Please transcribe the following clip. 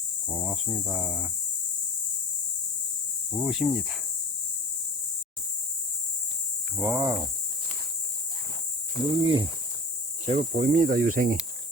고맙습니다. 무엇입니다. 와우. 여기 제법 보입니다, 유생이.